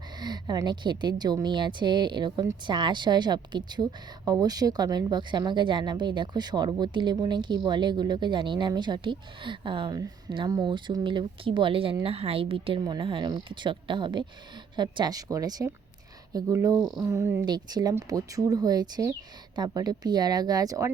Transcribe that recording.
মানে ক্ষেতের জমি আছে, এরকম চাষ হয় সব কিছু, অবশ্যই কমেন্ট বক্সে আমাকে জানাবে। এই দেখো সরবতি লেবু না কি বলে এগুলোকে, জানি না আমি সঠিক, না মৌসুমি লেবু কী বলে জানি না, হাইব্রিডের মনে হয় এরকম কিছু একটা হবে, সব চাষ করেছে। এগুলো দেখছিলাম প্রচুর হয়েছে। তারপরে পেয়ারা গাছ।